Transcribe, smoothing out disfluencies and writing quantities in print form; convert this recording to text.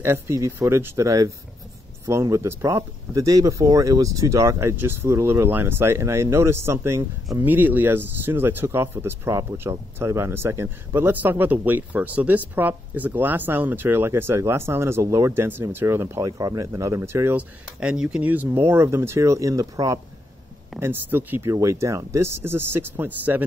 FPV footage that I've flown with this prop. The day before, it was too dark. I just flew a little bit of line of sight, and I noticed something immediately as soon as I took off with this prop, which I'll tell you about in a second. But let's talk about the weight first. So this prop is a glass nylon material. Like I said, glass nylon is a lower density material than polycarbonate than other materials, and you can use more of the material in the prop and still keep your weight down. This is a 6.7